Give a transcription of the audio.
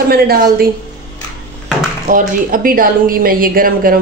मैंने डाल दी और जी अभी डालूंगी मैं ये गरम गरम।